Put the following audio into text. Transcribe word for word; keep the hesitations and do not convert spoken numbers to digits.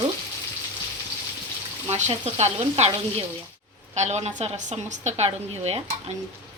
माशाचं कालवण काढून घेऊया. कालवणाचा रस्सा मस्त काढून घेऊया आणि.